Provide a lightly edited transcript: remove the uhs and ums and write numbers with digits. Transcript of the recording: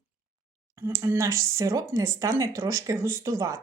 наш сироп не стане трошки густуватим.